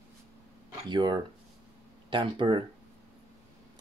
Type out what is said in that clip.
Your temper.